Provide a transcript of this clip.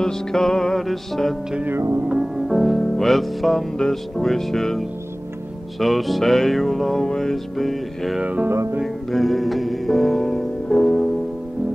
This card is sent to you with fondest wishes, so say you'll always be here loving me.